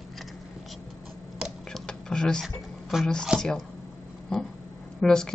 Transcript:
Что-то пожестел. Блески.